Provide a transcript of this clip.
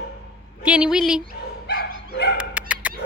Tieni, Willy.